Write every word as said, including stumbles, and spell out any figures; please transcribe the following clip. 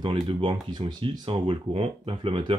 Dans les deux bornes qui sont ici, ça envoie le courant, l'inflammateur.